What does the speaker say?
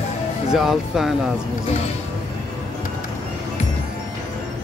Bize 6 tane lazım o zaman.